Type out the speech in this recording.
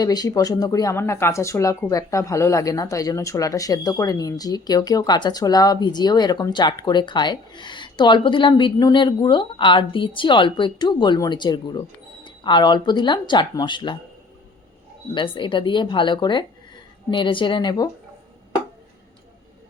বেশি পছন্দ করি। আমার না কাঁচা ছোলা খুব একটা ভালো লাগে না, তাই জন্য ছোলাটা সেদ্ধ করে নিয়েছি। কেউ কেউ কাঁচা ছোলা ভিজিয়েও এরকম চাট করে খায়। তো অল্প দিলাম বিট নুনের গুঁড়ো, আর দিচ্ছি অল্প একটু গোলমরিচের গুঁড়ো, আর অল্প দিলাম চাট মশলা। ব্যাস, এটা দিয়ে ভালো করে নেড়ে চেড়ে নেব।